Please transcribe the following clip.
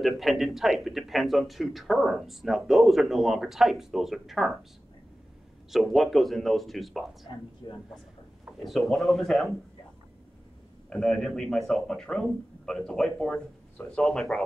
Dependent type. It depends on two terms. Now those are no longer types, those are terms. So what goes in those two spots? M, Q, M plus R. And so one of them is M. Yeah. And then I didn't leave myself much room, but it's a whiteboard, so I solved my problem.